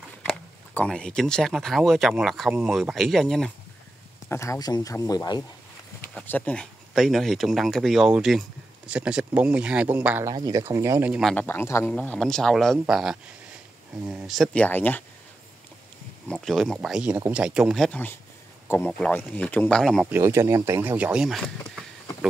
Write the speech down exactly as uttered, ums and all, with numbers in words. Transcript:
Con này thì chính xác nó tháo ở trong là không mười bảy ra nhé nè. Nó tháo xong không mười bảy. Cặp xích này, tí nữa thì Trung đăng cái video riêng. Xích nó xích bốn mươi hai, bốn mươi ba lá gì đó không nhớ nữa, nhưng mà nó bản thân nó là bánh sau lớn và uh, xích dài nhá. Một rưỡi, một bảy gì nó cũng xài chung hết thôi. Còn một loại thì Trung báo là một rưỡi cho anh em tiện theo dõi mà.